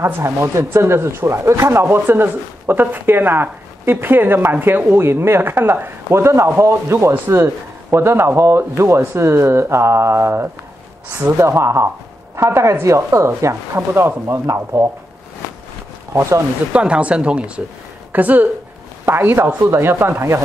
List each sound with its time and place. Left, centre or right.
0.0 s speech: right
16.1 s speech: right
16.7 s speech: centre
18.1 s a woman's voice: right